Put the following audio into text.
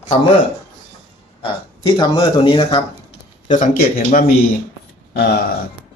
Timer ที่ timer ตัวนี้นะครับ จะสังเกตเห็นว่ามี